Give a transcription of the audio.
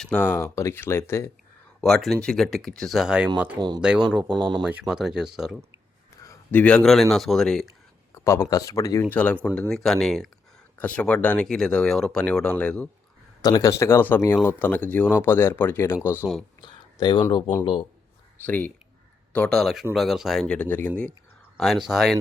చిన్న పరీక్షలు అయితే వాటి నుంచి గట్టెక్కిచ్చే సహాయం మాత్రం దైవం రూపంలో ఉన్న మనిషి మాత్రమే చేస్తారు. దివ్యాంగురాలైన నా సోదరి పాపం కష్టపడి జీవించాలనుకుంటుంది, కానీ కష్టపడడానికి లేదా ఎవరో పని ఇవ్వడం లేదు. తన కష్టకాల సమయంలో తనకు జీవనోపాధి ఏర్పాటు చేయడం కోసం దైవం రూపంలో శ్రీ తోట లక్ష్మణరావు గారు సహాయం చేయడం జరిగింది. ఆయన సహాయం.